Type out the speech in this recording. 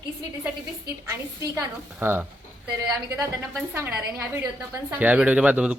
की स्वीटीसाठी बिस्किट आणि स्टिक आणू. तर आम्ही त्या दादांना पण सांगणार आहे आणि ह्या व्हिडिओतनं पण सांगणार. ह्या व्हिडिओच्या माध्यमातून.